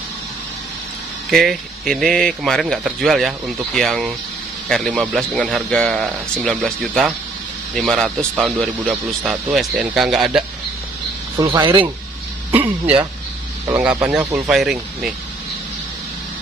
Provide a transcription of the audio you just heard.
Oke, ini kemarin nggak terjual ya untuk yang R15 dengan harga 19.500.000 tahun 2021, STNK nggak ada, full fairing ya, kelengkapannya full fairing nih.